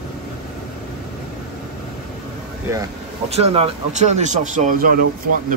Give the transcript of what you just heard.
Yeah, I'll turn this off so I don't flatten the